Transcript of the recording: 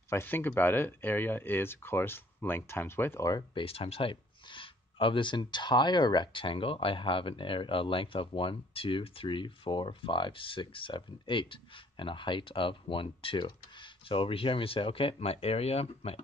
If I think about it, area is, of course, length times width, or base times height. Of this entire rectangle, I have a length of 1, 2, 3, 4, 5, 6, 7, 8, and a height of 1, 2. So over here, I'm going to say, okay, my area, my